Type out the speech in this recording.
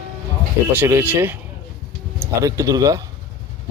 এ পাশে রয়েছে আরও একটি দুর্গা।